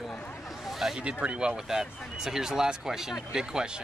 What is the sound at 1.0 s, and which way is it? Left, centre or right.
Speech, right.